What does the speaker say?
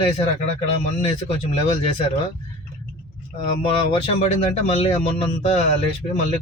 వేసారు అక్కడక్కడ మన్ను వేసి కొంచెం లెవెల్ చేశారు. వర్షం పడిందంటే మళ్ళీ ఆ మొన్నంతా లేచిపోయి మళ్ళీ.